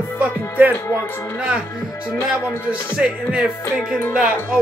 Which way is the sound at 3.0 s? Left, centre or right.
Centre.